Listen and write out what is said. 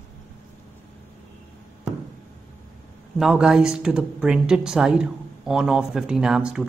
Now guys, to the printed side, on off 15 amps to